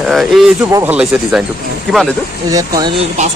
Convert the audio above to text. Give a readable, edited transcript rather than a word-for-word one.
এইযোৰ বৰ ভাল লাগিছে ডিজাইনটো। কিমান এইটো? এই ৰেট কম, এইটো 5।